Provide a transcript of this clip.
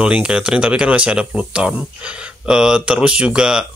Link Catherine, tapi kan masih ada Pluton. Terus juga.